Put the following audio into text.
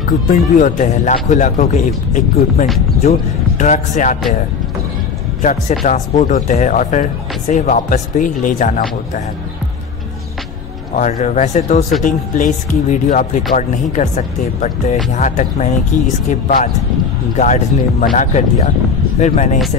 Equipment भी होते हैं, लाखों लाखों के इक्विपमेंट जो ट्रक से आते हैं, ट्रक से ट्रांसपोर्ट होते हैं और फिर इसे वापस भी ले जाना होता है। और वैसे तो शूटिंग प्लेस की वीडियो आप रिकॉर्ड नहीं कर सकते, बट यहाँ तक मैंने की, इसके बाद गार्ड ने मना कर दिया, फिर मैंने इसे।